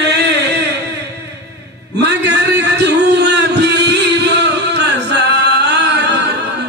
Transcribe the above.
मगर क्यों अभी वो कज़ा।